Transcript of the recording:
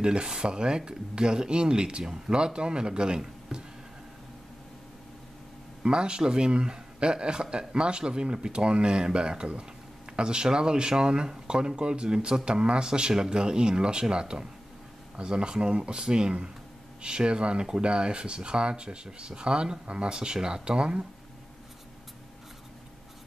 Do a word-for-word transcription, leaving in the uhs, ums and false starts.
לפרק גרעין ליתיום, לא אטום אלא גרעין. מה השלבים, איך, מה השלבים לפתרון בעיה כזאת? אז השלב הראשון, קודם כל, זה למצוא את המסה של הגרעין, לא של האטום. אז אנחנו עושים שבע נקודה אפס אחת שש אפס אחת, המסה של האטום.